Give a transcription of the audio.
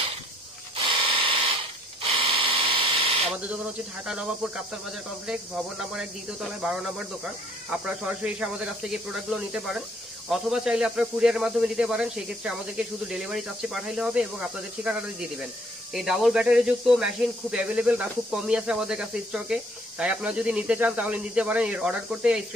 আমাদের দোকান হচ্ছে ঢাকা নবাবপুর কাপ্তান বাজার কমপ্লেক্স, ভবন নাম্বার 1, দ্বিতীয় তলায় 12 নম্বর দোকান। আপনারা সরাসরি এসে আমাদের কাছ থেকে প্রোডাক্টগুলো নিতে পারেন, অথবা চাইলে আপনারা কুরিয়ারের মাধ্যমে নিতে পারেন। সেক্ষেত্রে আমাদেরকে শুধু ডেলিভারি চার্জে পাঠাইলে হবে এবং আপনাদের ঠিকানাটা দিয়ে দিবেন। এই ডাবল ব্যাটারি যুক্ত মেশিন খুব অ্যাভেলেবেল না, খুব কমই আছে আমাদের কাছে স্টকে। তাই আপনারা যদি নিতে চান তাহলে নিতে পারেন। এর অর্ডার করতে।